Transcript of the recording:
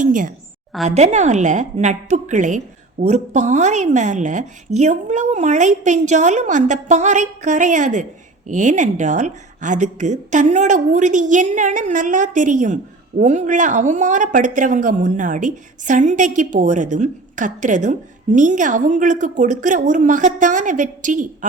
அதனால நட்புக்களே, ஒரு பாறை மேலே எவ்வளவு மழை பெஞ்சாலும் அந்த பாறை கரையாது. ஏனென்றால் அதுக்கு தன்னோட உறுதி என்னன்னு நல்லா தெரியும். உங்களை அவமானப்படுத்துகிறவங்க முன்னாடி சண்டைக்கு போகிறதும் கத்துறதும் நீங்கள் அவங்களுக்கு கொடுக்குற ஒரு மகத்தான வெற்றி.